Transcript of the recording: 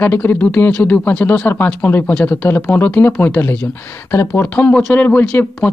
কাটি করে 2 3 6, 2 5 10 আর 5 15 75, তাহলে 15 3 45 জন। তাহলে প্রথম বছরের বলছে।